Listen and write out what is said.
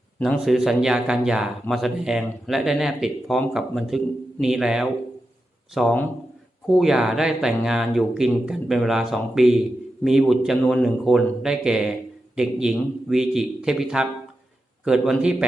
หนังสือสัญญาการหย่ามาแสดงและได้แนบติดพร้อมกับบันทึกนี้แล้ว 2. คู่หย่าได้แต่งงานอยู่กินกันเป็นเวลา2 ปี มีบุตรจำนวน1 คนได้แก่ เด็กหญิงวีจิเทพิทักษ์ เกิดวันที่